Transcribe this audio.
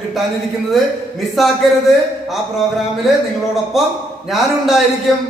കിട്ടാനിരിക്കുന്നത്. മിസ്സാക്കരുത്. ആ പ്രോഗ്രാമില് നിങ്ങളോടൊപ്പം ഞാനുണ്ടായിരിക്കും.